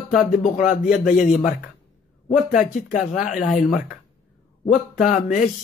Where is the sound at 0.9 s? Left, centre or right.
Left.